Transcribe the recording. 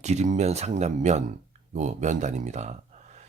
기린면, 상남면 요 면단입니다.